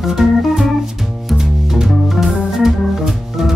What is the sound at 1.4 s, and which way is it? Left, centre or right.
Music, centre.